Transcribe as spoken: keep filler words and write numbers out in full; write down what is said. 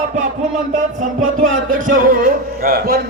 बापू म्हणतात संपत्व अध्यक्ष हो हा. पण.